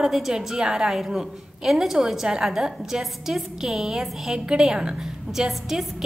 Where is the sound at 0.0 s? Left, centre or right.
Centre.